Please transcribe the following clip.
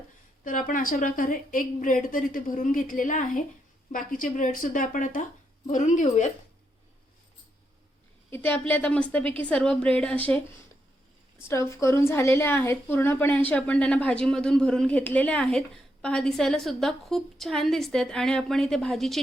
तर आपण अशा प्रकारे एक ब्रेड तर इथे भरून घेतलेला आहे. बाकीचे ब्रेडसुद्धा आपण आता भरून घेऊयात. इथे आपले आता मस्तपैकी सर्व ब्रेड असे स्टफ करून झालेले आहेत. पूर्णपणे असे आपण त्यांना भाजीमधून भरून घेतलेले आहेत. पहा, दिसायला सुद्धा खूप छान दिसतात आणि आपण इथे भाजीची.